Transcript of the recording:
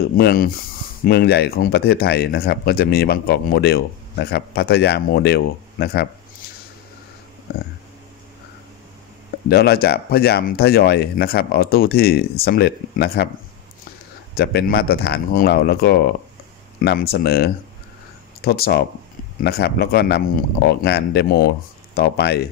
เมืองใหญ่ของประเทศไทยนะครับก็จะมีบางกอกโมเดลนะครับพัทยาโมเดลนะครับ เดี๋ยวเราจะพยายามทยอยนะครับเอาตู้ที่สำเร็จนะครับ จะเป็นมาตรฐานของเราแล้วก็ นำเสนอ ทดสอบนะครับแล้วก็นำออกงาน demo ต่อไป